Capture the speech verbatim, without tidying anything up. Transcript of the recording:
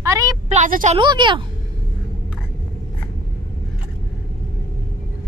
अरे प्लाजा चालू हो गया।